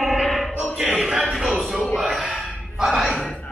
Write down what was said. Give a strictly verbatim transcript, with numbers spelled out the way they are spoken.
Okay, time to go, so, uh, bye-bye.